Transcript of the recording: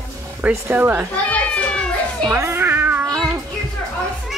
Where's Stella? Because they're so delicious. And yours are awesome.